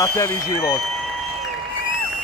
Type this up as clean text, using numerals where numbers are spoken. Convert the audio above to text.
Na celý život.